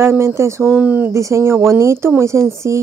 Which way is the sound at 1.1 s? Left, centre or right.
Right.